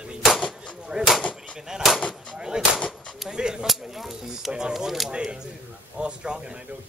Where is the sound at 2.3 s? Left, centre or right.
Centre.